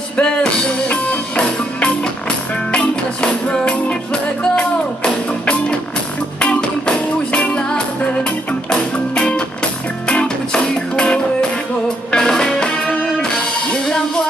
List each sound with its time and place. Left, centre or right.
0.2 s music: centre